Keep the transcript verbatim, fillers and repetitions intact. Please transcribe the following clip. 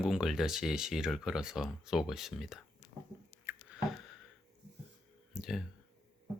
군 걸듯이 시위를 걸어서 쏘고 있습니다. 이제.